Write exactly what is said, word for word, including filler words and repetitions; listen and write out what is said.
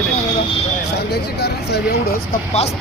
सांगायचे कारण साहेब एवढंच का पाच.